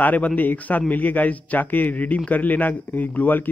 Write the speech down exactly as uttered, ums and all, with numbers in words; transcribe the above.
सारे बंदे एक साथ मिलके गाइस जाके रिडीम कर लेना ग्लोबल की।